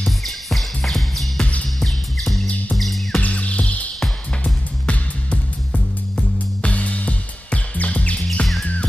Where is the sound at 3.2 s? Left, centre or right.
Left.